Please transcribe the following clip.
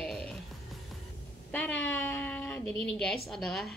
Tara! Jadi ini guys adalah